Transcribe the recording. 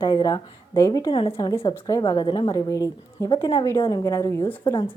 ಇದ್ದೀರಾ, ದಯವಿಟ್ಟು ನನ್ನ ಚಾನಲ್ಗೆ ಸಬ್ಸ್ಕ್ರೈಬ್ ಆಗೋದನ್ನು ಮರಿಬೇಡಿ. ಇವತ್ತಿನ ವಿಡಿಯೋ ನಿಮಗೇನಾದರೂ ಯೂಸ್ಫುಲ್ ಅನ್ಸುತ್ತೆ.